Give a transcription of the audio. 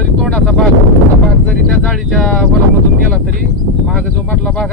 तोंडाचा भाग जरी त्या जाळीच्या होलामधून गेला तरी माग जो मधला भाग.